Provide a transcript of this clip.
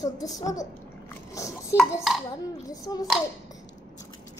So this one, see this one? This one is like.